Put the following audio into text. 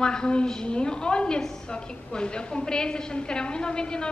Um arranjinho, olha só que coisa. Eu comprei esse achando que era R$ 1,99.